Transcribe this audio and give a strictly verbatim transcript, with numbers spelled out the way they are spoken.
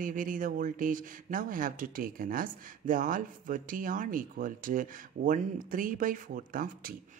Vary the voltage. Now I have to take as the alpha T on equal to one three by fourth of T.